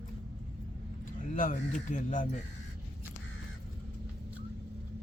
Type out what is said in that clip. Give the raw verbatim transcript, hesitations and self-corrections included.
நல்லா வெந்துட்டு எல்லாமே.